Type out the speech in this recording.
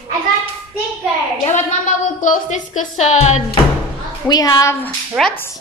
I got stickers. Yeah, but Mama will close this because we have rats.